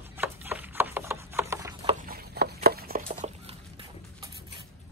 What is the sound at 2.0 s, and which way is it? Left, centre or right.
Chopping, right.